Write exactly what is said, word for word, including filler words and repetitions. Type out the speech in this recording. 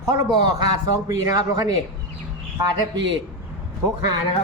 พรบขาด สอง ปีนะครับรถคันนี้ ขาดแค่ปี หกห้านะครับ